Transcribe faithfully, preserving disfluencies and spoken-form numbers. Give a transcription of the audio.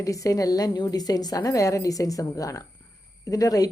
Design എല്ലാം new designs ആണ്. വേറെ ഡിസൈൻസ് നമുക്ക് കാണാം. ഇതിന്റെ റേറ്റ്.